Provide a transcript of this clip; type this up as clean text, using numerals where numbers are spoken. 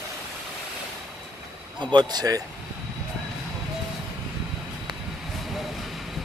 Não pode ser.